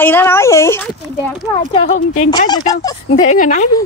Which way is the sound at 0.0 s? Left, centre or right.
Centre.